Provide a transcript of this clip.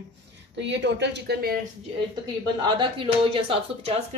तो ये total chicken मेरे तकरीबन आधा किलो या 750।